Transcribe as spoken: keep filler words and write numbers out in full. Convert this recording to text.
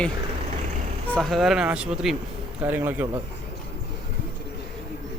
സഹകരണ ആശുപത്രിയും കാര്യങ്ങളൊക്കെ ഉള്ളത്.